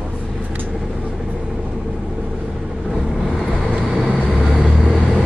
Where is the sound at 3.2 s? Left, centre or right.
Centre.